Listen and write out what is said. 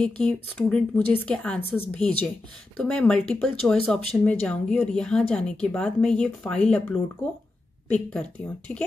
कि स्टूडेंट मुझे इसके आंसर्स भेजें, तो मैं multiple choice option में जाऊंगी और यहाँ जाने के बाद मैं ये फाइल अपलोड को पिक करती हूँ, ठीक है।